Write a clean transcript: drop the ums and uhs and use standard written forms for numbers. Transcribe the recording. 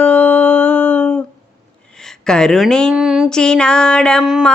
కరుణించినాడమ్మ.